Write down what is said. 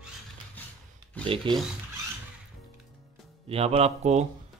देखिए यहाँ पर आपको।